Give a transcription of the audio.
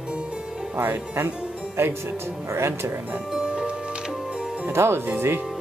Alright, and exit, or enter, I meant. And that was easy.